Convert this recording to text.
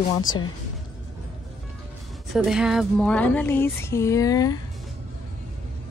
Wants her. So they have more Annalise here.